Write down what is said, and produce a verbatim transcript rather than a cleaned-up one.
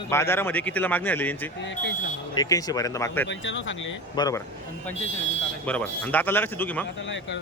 बाजारामध्ये कितीला मागणी आली यांची? ते एक्क्याऐंशी ला. एक्क्याऐंशी पर्यंत मागतायत. पंच्याण्णव सांगले. बरोबर. आणि पंच्याऐंशी टाकायचे. बरोबर. आणि दाताला कशी दोघी मग? दाताला एक.